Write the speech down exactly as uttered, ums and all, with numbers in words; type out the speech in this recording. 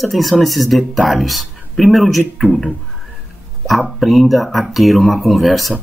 Atenção nesses detalhes. Primeiro de tudo, aprenda a ter uma conversa.